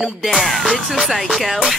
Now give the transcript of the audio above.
them down. Bitch, I'm psycho.